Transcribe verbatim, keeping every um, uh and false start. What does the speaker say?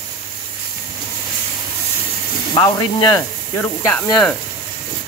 Bao rin nha, chưa đụng chạm nha.